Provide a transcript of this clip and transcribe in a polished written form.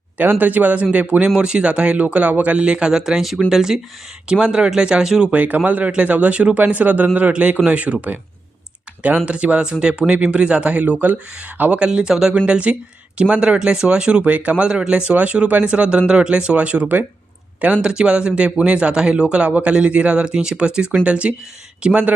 त्यानंतरची बाजार समिती आहे पुणे मोर्शी जात आहे लोकल. आवक आलेली 1083 क्विंटलची. किमान दर भेटले 400 रुपये, कमाल दर भेटले 1400 रुपये आणि सर्वात दर भेटले 1900 रुपये. त्यानंतरची बाजार समिती आहे पुणे पिंपरी जात आहे लोकल. आवक आलेली 14 क्विंटलची. किमान दर भेटले 1600 रुपये, कमाल दर भेटले 1600 रुपये आणि सर्वात दर भेटले 1600 रुपये. त्यानंतरची बाजार समिती आहे पुणे जात आहे लोकल. आवक आलेली 13,335 क्विंटलची. किमान दर.